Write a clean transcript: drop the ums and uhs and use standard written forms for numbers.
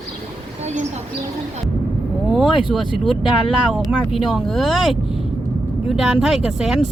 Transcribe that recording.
ก็ยืนต่อคิวฉันต่อ โอ้ยสัวสิรุดด่านลาวออกมาพี่น้องเอ้ย อยู่ด่านไทยกับแสน